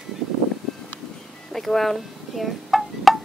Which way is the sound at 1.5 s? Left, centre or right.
Centre.